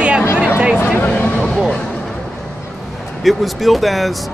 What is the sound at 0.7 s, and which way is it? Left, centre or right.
Vehicle, left.